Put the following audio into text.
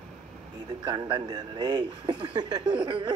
ഇത് കണ്ടന്റ് തന്നെ.